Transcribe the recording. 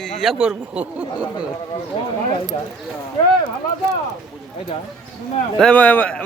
ইয়া করবো।